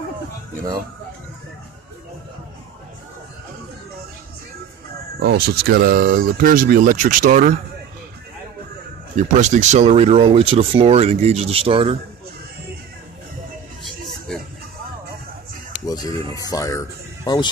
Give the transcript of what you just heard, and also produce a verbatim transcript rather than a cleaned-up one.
You know? Oh, so it's got a, it appears to be electric starter. You press the accelerator all the way to the floor, it engages the starter. She said, was it in a fire? Why would she?